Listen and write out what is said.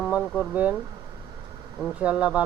সম্মান করবেন ইনশাল্লাহ।